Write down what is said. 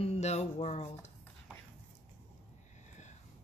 The world.